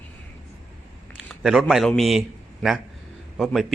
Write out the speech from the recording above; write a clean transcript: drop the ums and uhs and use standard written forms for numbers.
แต่รถใหม่เรามีนะ รถใหม่